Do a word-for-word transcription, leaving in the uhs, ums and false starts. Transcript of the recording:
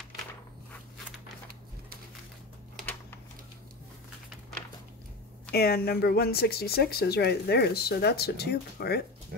And number one sixty-six is right there, so that's a two-part.